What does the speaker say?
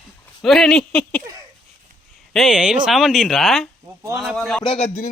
ఒరే నీ ఏ అయిన సామాన్ దీనిరా. ఇప్పుడే కదా.